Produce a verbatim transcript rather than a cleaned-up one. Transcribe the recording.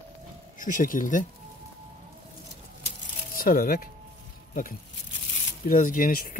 Şu şekilde sararak, bakın biraz geniş tutup.